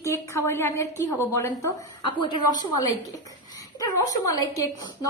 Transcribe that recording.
Cake খাওয়াইলে আমি আর কি হবো বলেন তো? আপু এটা রসমালাই কেক, এটা রসমালাই কেক।